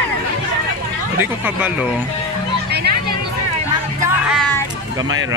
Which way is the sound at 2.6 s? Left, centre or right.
Right.